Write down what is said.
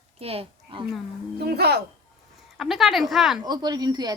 কে? তুমি খাও। আপনি কাটেন, খান। ওই পরে দিন থুই।